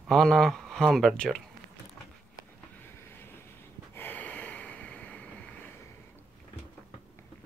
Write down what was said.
Anna Hamburger.